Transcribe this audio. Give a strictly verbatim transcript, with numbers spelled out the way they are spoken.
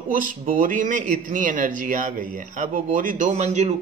उस बोरी में इतनी एनर्जी आ गई है। अब वो बोरी दो मंजिल।